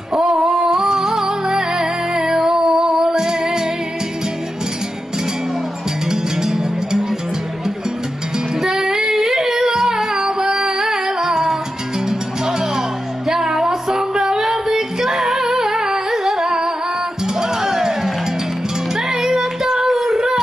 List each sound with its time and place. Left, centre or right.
0.1 s a sound: centre
0.4 s humming: centre
1.5 s music: right
6.0 s music: centre
8.5 s singing: centre
10.8 s music: centre